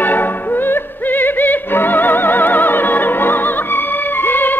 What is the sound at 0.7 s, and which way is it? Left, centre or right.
Music, left.